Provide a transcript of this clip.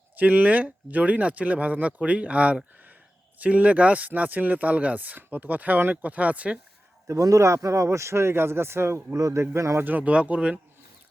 চিনলে জড়ি, না চিনলে ভাজানা খড়ি, আর চিনলে গাছ, না চিনলে তাল গাছ। কথায় অনেক কথা আছে। তো বন্ধুরা, আপনারা অবশ্যই এই গাছগাছগুলো দেখবেন, আমার জন্য দোয়া করবেন।